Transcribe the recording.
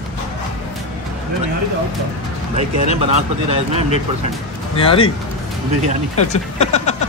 भाई कह रहे हैं बनास्पति राइस में 100% निहारी बिरयानी। अच्छा।